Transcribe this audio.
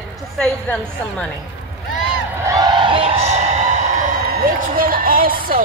To save them some money, which will also